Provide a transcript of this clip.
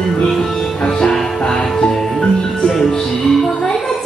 面一套沙发，这里就是我们的。